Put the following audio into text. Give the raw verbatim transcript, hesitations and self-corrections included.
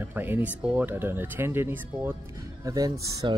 Play any sport, I don't attend any sport events, so.